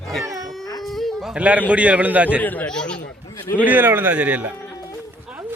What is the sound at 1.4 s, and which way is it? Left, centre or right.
Speech, right.